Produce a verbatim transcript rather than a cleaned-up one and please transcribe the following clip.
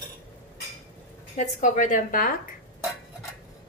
Let's cover them back.